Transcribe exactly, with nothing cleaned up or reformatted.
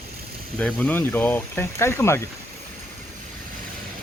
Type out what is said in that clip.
내부는 이렇게 깔끔하게.